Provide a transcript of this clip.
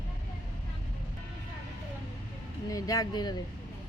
নে, ডাক দে রে।